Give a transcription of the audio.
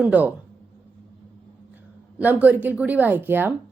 ഉണ്ടോ? നമുക്കൊരിക്കൽ കൂടി വായിക്കാം.